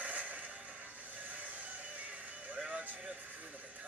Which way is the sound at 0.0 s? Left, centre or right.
Right.